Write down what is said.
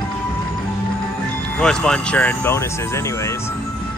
It's always fun sharing bonuses anyways.